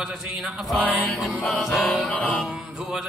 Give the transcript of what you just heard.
Siinä faen.